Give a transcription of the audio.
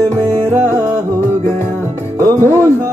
मेरा हो गया।